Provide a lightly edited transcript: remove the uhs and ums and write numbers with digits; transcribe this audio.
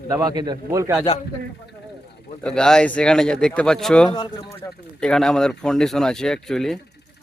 दबा के दे, बोल के आजा। তো গাইস, এখানে যা দেখতে পাচ্ছ, এখানে আমাদের ফাউন্ডেশন আছে অ্যাকচুয়ালি।